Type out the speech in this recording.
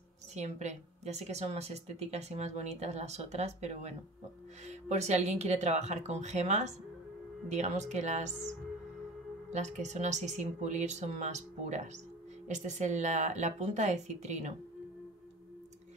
Siempre. Ya sé que son más estéticas y más bonitas las otras, pero bueno, por si alguien quiere trabajar con gemas, digamos que las que son así sin pulir son más puras. Esta es la punta de citrino.